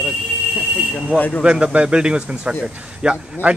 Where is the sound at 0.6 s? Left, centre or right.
Centre.